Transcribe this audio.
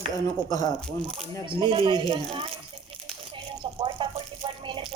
Ano ko kahapon, pinaglilihi ha. Thank you sa inyong support. 45 minutes.